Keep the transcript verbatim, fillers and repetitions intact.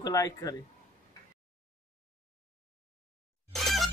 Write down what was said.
को लाइक करें।